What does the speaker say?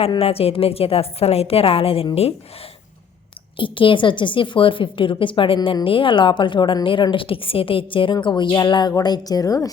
కానీ నా చేతి మీదకి అయితే అస్సలు అయితే రాలేదండి. ఈ కేసు వచ్చేసి 450 రూపీస్ పడిందండి. ఆ లోపల చూడండి, రెండు స్టిక్స్ అయితే ఇచ్చారు. ఇంకా ఉయ్యాల కూడా ఇచ్చారు.